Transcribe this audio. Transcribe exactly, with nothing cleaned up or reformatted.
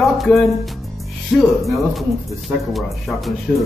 Shotgun Suge. Now let's go on to the second round. Shotgun Suge.